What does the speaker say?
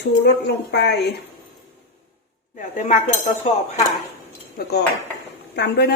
ชูรสลงไป แล้วแต่มักแล้วแต่ชอบค่ะ แล้วก็ตามด้วย